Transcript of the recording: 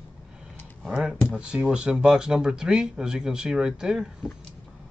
All right, let's see what's in box number 3, as you can see right there.